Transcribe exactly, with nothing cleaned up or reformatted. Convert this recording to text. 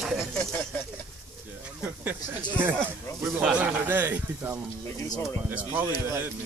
Yeah. We're gonna learn today. It's probably the head, man.